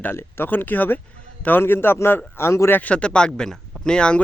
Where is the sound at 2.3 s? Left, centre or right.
Left.